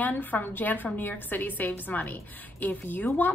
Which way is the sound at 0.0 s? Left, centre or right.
Left.